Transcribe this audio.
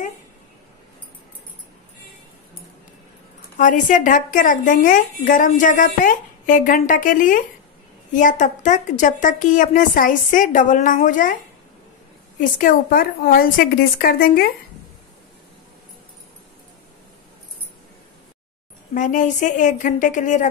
और इसे ढक के रख देंगे गरम जगह पे 1 घंटा के लिए, या तब तक जब तक कि ये अपने साइज से डबल ना हो जाए। इसके ऊपर ऑयल से ग्रीस कर देंगे। मैंने इसे 1 घंटे के लिए रख।